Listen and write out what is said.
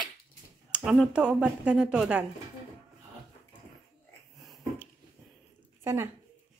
Ano to? O ba't ganito, Dan? Sana?